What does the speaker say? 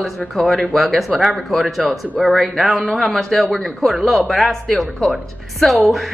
Is recorded. Well, guess what? I recorded y'all too. All right. I don't know how much they'll work in the court of law, but I still recorded you. So